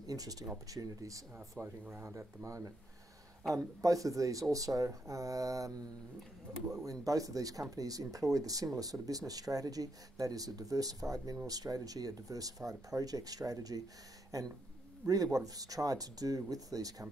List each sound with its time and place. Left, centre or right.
0.0 s speech: right
1.6 s speech: right
6.8 s speech: right